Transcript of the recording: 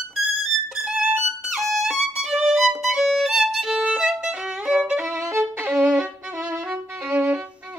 (no speech)